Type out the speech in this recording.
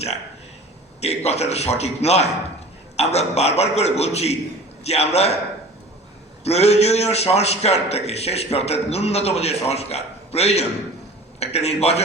যায়, এই কথাটা সঠিক নয়। আমরা বারবার করে বলছি যে আমরা প্রয়োজনীয় সংস্কারটাকে শেষ, অর্থাৎ ন্যূনতম যে সংস্কার প্রয়োজন একটা নির্বাচন।